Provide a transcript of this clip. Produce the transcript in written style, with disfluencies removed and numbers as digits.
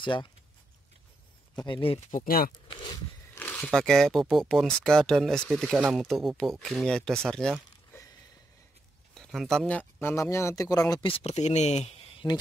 Ya. Nah, ini pupuknya. Dipakai pupuk Ponska dan SP36 untuk pupuk kimia dasarnya. Nanamnya nanti kurang lebih seperti ini. Ini.